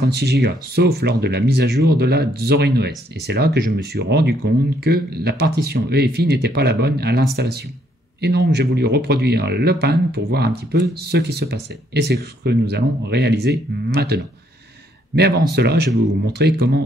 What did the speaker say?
56 Go, sauf lors de la mise à jour de la Zorin OS. Et c'est là que je me suis rendu compte que la partition EFI n'était pas la bonne à l'installation. Et donc j'ai voulu reproduire le PAN pour voir un petit peu ce qui se passait. Et c'est ce que nous allons réaliser maintenant. Mais avant cela, je vais vous montrer comment